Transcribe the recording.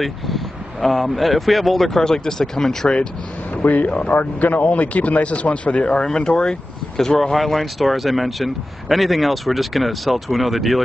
If we have older cars like this that come and trade, we are going to only keep the nicest ones for our inventory, because we're a highline store, as I mentioned. Anything else, we're just going to sell to another dealer.